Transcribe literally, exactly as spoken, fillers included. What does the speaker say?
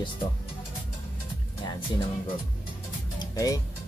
To. Yan, Cinnamon Grove. Okay?